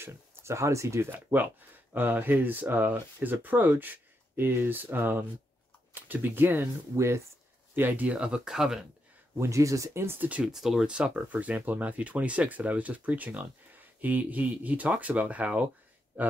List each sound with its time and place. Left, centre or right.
0.0 s speech: right
2.0 s speech: right
7.7 s speech: right; by 8.8 s centre
9.4 s speech: right
10.0 s speech: right
10.4 s speech: centre; by 16.3 s right